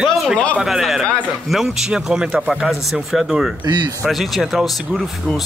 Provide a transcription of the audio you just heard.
Vamos logo pra galera. Casa. Não tinha como entrar pra casa sem um fiador. Isso. Pra gente entrar, o